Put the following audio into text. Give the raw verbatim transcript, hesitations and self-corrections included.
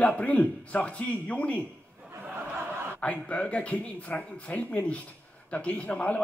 April, sagt sie Juni. Ein Burger King in Franken gefällt mir nicht. Da gehe ich normalerweise.